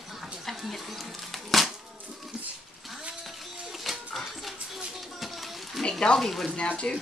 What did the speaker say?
I can get these. Make doggy ones now too.